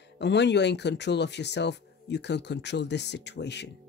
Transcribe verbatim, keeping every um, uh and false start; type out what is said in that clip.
And when you're in control of yourself, you can control this situation.